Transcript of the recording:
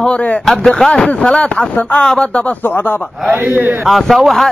Hore Cabdiqaasim Salaad Xasan aaba daba socdaba aasaa waxaa.